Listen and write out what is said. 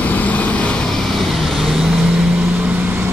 (no speech)